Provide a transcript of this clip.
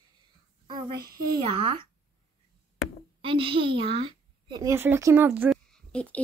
Over here and here. Let me have a look in my room. It